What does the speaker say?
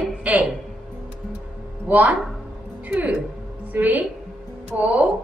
8. 1, 2, 3, 4.